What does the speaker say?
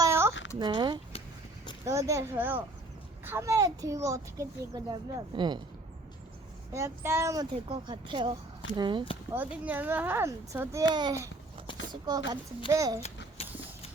네. 너네서요. 카메라 들고 어떻게 찍으냐면 네. 그냥 따라하면 될 것 같아요. 네. 어딨냐면 한 저 뒤에 있을 것 같은데.